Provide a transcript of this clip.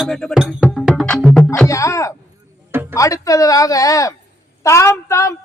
வேண்டும் என்று. ஐயா, அடுத்ததாக தாம் தாம்.